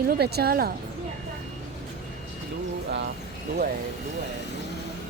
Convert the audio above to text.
Lub pes tsawg los? Lub